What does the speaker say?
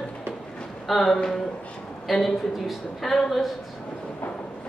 And introduce the panelists.